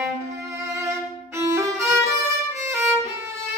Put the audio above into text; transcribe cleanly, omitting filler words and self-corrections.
(no speech)